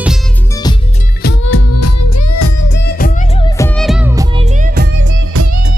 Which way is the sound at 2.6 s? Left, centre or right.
Left.